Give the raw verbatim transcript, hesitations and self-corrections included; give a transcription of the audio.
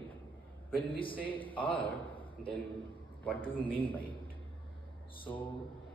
When we say art, then what do you mean by it? So